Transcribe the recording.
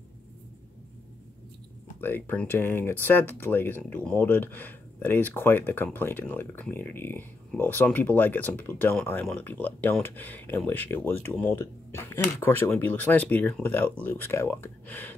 Leg printing. It's sad that the leg isn't dual molded. That is quite the complaint in the LEGO community. Well, some people like it, some people don't. I am one of the people that don't and wish it was dual molded. And of course, it wouldn't be Luke's Landspeeder without Luke Skywalker.